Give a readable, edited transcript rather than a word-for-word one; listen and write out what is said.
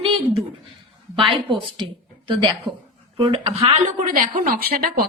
দূর বাই পোস্টে। তো দেখো, ভালো করে দেখো নকশাটা।